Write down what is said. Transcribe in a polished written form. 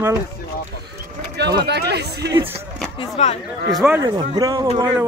Odakle si? Iz Valjeva. Iz Valjeva, bravo Valjevo.